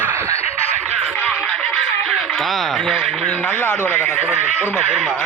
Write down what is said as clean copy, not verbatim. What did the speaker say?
நீ நல்லா ஆடுவல தானே, சொல்லுங்க. பொறுமை பொறுமை.